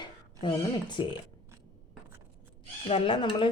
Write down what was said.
ഇതൊന്ന് മിക്സ് ചെയ്യാം. ഇതെല്ലാം നമ്മൾ.